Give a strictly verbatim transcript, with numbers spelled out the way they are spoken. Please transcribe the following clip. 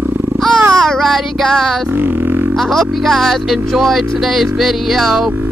Alrighty guys, I hope you guys enjoyed today's video.